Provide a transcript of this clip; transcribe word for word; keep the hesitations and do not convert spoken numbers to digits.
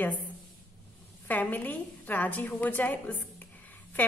Yes, family राजी हो जाए उस।